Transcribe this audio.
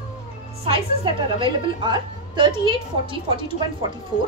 Sizes that are available are 38, 40, 42 and 44.